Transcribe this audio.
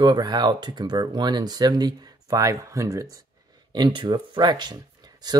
Go over how to convert 1 and 75 hundredths into a fraction. So